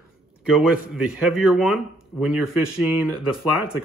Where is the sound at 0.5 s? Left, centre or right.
Centre.